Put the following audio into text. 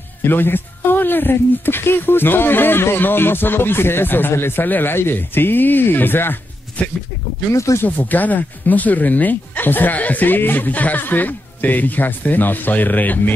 Y luego llegas, hola, Ranito, qué gusto de verte. No, no solo dice eso, se le sale al aire. Sí. O sea, yo no estoy sofocada, no soy René. O sea, Sí. ¿te fijaste? ¿Te fijaste? No soy René.